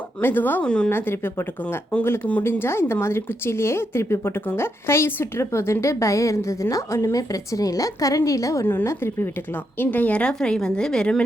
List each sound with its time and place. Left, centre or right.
0.2 s a woman's voice: left
0.6 s a woman's voice: centre
0.9 s a woman's voice: left
8.6 s a woman's voice: left
9.8 s a woman's voice: left; by 11.2 s centre